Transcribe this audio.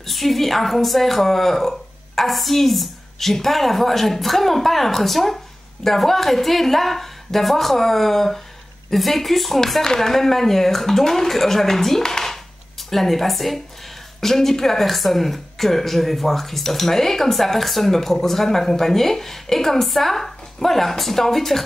Suivi un concert assise, j'ai vraiment pas l'impression d'avoir été là, d'avoir vécu ce concert de la même manière. Donc j'avais dit l'année passée, je ne dis plus à personne que je vais voir Christophe Maé, comme ça personne ne me proposera de m'accompagner, et comme ça, voilà, si t'as envie de faire